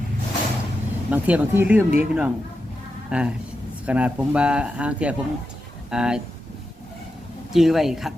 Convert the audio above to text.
บางเที่ยบางทีลืมเด้พี่น้อง ขนาดผมว่าห่าเที่ยผม จื่อไว้คัก